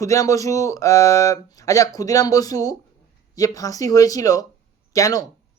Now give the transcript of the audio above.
ক্ষুদিরাম বসু, আচ্ছা, ক্ষুদিরাম বসু যে ফাঁসি হয়েছিল কেন?